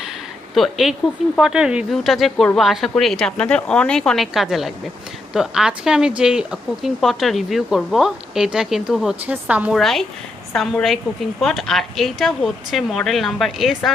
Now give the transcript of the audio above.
তো এই কুকিং পটের রিভিউটা যে করব, আশা করি এটা আপনাদের অনেক অনেক কাজে লাগবে। তো আজকে আমি যেই কুকিং পটটা রিভিউ করব, এটা কিন্তু হচ্ছে সামুরাই কুকিং পট। আর এইটা হচ্ছে মডেল নাম্বার SR।